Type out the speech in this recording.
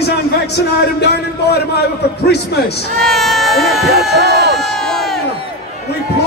Unvaccinated, don't invite them over for Christmas. In a country like Australia, we